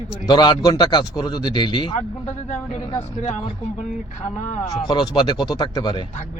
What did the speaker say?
ধরো 8 ঘন্টা কাজ করো যদি ডেইলি। 8 ঘন্টা যদি আমি ডেলি কাজ করি, আমার কোম্পানির খানা খরচ বাদে কত থাকতে পারে? থাকবে।